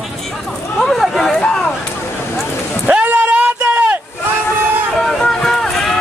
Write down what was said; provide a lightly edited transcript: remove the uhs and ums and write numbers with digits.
Έλα ρε, άντε ρε!